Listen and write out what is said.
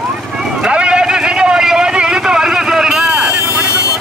ரவிராஜ் சிங்கவாடியை இழுத்து வருகை சேருங்க.